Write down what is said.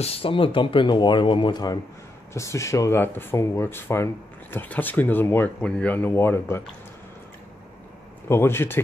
I'm gonna dump it in the water one more time, just to show that the phone works fine. The touchscreen doesn't work when you're underwater, but once you take